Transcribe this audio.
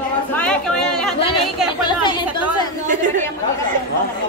Vaya que vaya Alejandra ahí, que después nos avisa todo. No deberíamos.